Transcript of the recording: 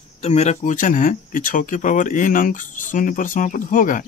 तो मेरा क्वेश्चन है कि 6 के पावर n अंक 0 पर समाप्त होगा?